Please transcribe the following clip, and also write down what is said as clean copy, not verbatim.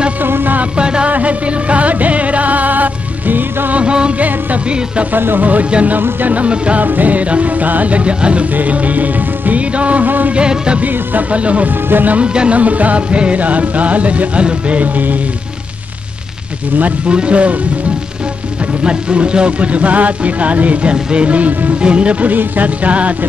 सोना पड़ा है दिल का डेरा। हीरो होंगे तभी सफल हो जन्म जन्म का फेरा, कालज अलबेली। हीरो होंगे तभी सफल हो जन्म जन्म का फेरा, कालज अलबेली। अजी मत पूछो, अजी मत पूछो कुछ बात ये काले जलबेली, इंद्रपुरी साक्षात।